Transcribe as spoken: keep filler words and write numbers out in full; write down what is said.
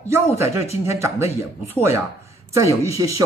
药在这今天涨得也不错呀。再有一些消。